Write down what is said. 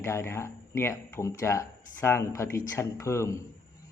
ได้นะฮะ เนี่ยผมจะสร้าง partition เพิ่ม